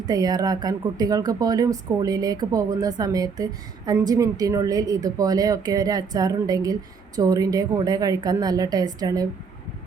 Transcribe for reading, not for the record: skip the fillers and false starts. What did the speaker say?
തയ്യാറാക്കാൻ. കുട്ടികൾക്ക് പോലും സ്കൂളിലേക്ക് പോകുന്ന സമയത്ത് 5 മിനിറ്റിനുള്ളിൽ ഇതുപോലെയൊക്കെ ഒരു അച്ചാറുണ്ടെങ്കിൽ ചോറിന്റെ കൂടെ കഴിക്കാൻ നല്ല ടേസ്റ്റാണ്.